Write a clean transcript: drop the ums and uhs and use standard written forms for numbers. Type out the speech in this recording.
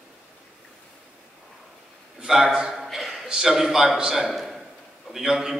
In fact, 75% of the young people